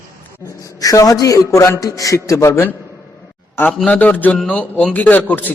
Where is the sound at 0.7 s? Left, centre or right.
Left.